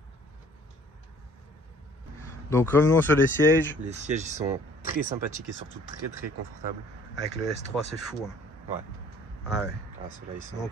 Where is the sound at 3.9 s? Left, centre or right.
Centre.